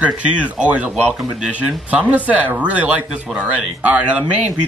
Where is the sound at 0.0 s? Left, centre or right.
Right.